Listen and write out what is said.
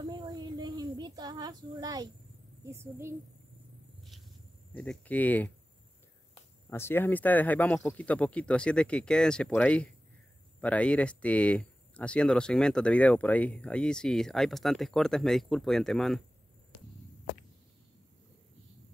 Amigos, y les invito a dejar su like y su link. Es de que así es, amistades, ahí vamos poquito a poquito. Así es de que quédense por ahí para ir haciendo los segmentos de video por ahí. Allí si hay bastantes cortes, me disculpo de antemano.